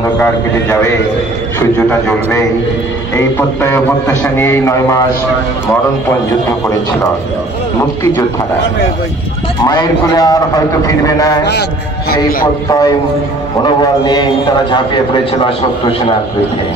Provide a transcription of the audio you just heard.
অন্ধকার কেটে যাবে, সূর্যটা জ্বলবে, এই প্রত্যয় প্রত্যাশা নিয়েই 9 মাস মরণপণ যুদ্ধ করেছিল মুক্তিযোদ্ধারা। মায়ের কোলে আর হয়তো ফিরবে না, সেই প্রত্যয় মনোবল নিয়েই তারা ঝাঁপিয়ে পড়েছিল শত্রু সেনার বিরুদ্ধে।